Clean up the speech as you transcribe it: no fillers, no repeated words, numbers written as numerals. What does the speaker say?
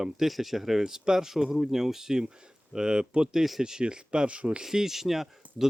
Там 1000 гривень з 1 грудня усім, по тисячі з 1 січня до